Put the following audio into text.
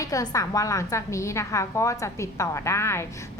เกิน 3 วันหลังจากนี้นะคะ ก็จะติดต่อได้